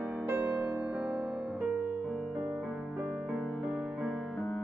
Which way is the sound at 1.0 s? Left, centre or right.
Right.